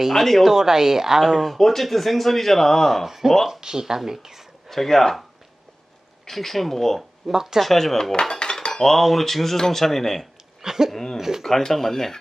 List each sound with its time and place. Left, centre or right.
0.1 s speech: centre
0.4 s speech: centre
1.2 s speech: centre
3.6 s speech: right
4.7 s dishes: centre
6.2 s dishes: centre
7.3 s speech: centre
7.6 s speech: centre
8.2 s dishes: left
8.7 s dishes: centre
10.6 s a sound: centre
10.9 s dishes: centre
11.2 s speech: centre
11.4 s dishes: centre